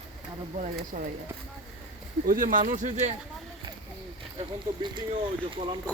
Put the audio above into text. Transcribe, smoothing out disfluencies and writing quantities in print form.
আরো বড় সবাই। ওই যে মানুষের যে এখন তো বিল্ডিং ও ওই যে কলাম।